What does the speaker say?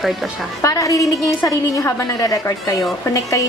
Record ba siya? Para maririnig niyo yung sarili niyo habang nagre-record kayo. Connect kayo.